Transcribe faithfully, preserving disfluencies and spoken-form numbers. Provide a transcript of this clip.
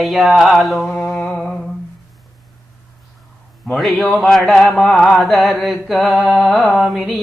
யாலும் மொழியுமட மாதருக்கும் இனிய.